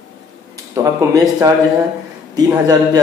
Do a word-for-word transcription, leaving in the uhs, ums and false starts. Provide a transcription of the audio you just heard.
तो आपको mess charge है तीन हज़ार रुपया।